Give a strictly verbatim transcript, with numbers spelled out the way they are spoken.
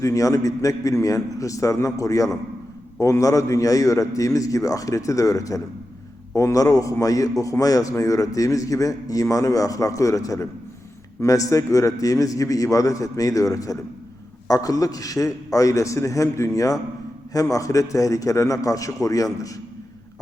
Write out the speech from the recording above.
Dünyanın bitmek bilmeyen hırslarından koruyalım. Onlara dünyayı öğrettiğimiz gibi ahireti de öğretelim. Onlara okumayı, okuma yazmayı öğrettiğimiz gibi imanı ve ahlakı öğretelim. Meslek öğrettiğimiz gibi ibadet etmeyi de öğretelim. Akıllı kişi ailesini hem dünya hem ahiret tehlikelerine karşı koruyandır.